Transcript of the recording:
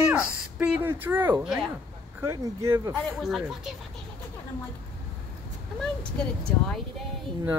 He's speeding through. Yeah. I know. Couldn't give a And it was like, fuck it, fuck it, fuck it. And I'm like, am I gonna die today? No.